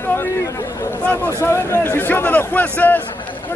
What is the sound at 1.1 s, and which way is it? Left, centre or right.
A man's voice, left.